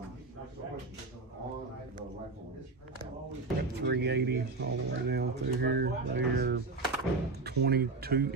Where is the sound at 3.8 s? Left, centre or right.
Right.